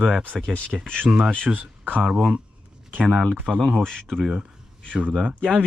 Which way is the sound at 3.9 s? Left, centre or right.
Centre.